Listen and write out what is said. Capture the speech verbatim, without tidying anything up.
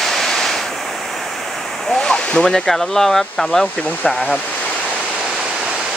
ดูบรรยากาศรอบๆครับสามร้อยหกสิบองศาครับ